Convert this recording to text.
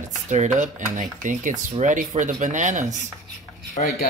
It's stirred up and I think it's ready for the bananas. All right guys.